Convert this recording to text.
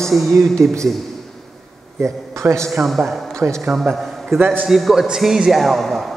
See you dibsing. Yeah, press, come back, press, come back. Because that's, you've got to tease it out of her.